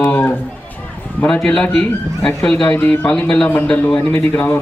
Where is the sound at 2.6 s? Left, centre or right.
Left.